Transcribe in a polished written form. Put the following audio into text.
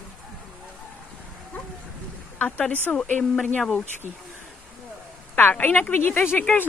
A tady jsou i mrňavoučky. Tak a jinak vidíte, že každý